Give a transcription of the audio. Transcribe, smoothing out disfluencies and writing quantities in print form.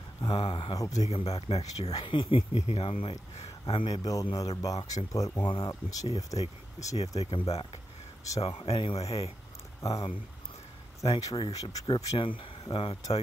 I hope they come back next year. I may build another box and put one up and see if they come back. So anyway, hey, thanks for your subscription. Tell